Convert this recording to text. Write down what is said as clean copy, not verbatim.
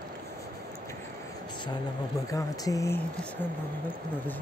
Salam Bugatti, Salam Bugatti.